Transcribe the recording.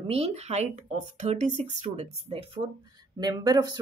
Mean height of 36 students. Therefore, number of